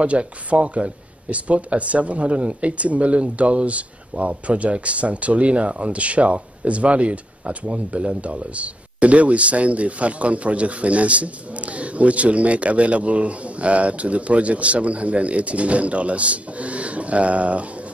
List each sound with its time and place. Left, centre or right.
0.0 s speech: right